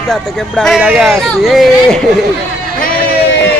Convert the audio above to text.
Guardate che bravi ragazzi!